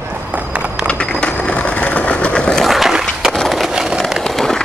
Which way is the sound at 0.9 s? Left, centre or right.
Centre.